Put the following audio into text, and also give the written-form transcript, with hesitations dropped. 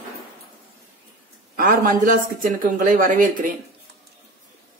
R Manjula's கிச்சனுக்கு உங்களை வரவேற்கிறேன்.